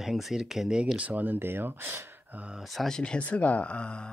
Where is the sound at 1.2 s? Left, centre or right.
Right.